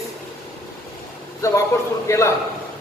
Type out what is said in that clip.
वापर सुरू केला.